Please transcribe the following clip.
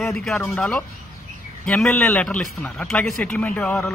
అధికారం ఉండాలో ఎమ్మెల్యే లెటర్లు ఇస్తున్నారు. అట్లాగే సెటిల్మెంట్ వ్యవహారాలు.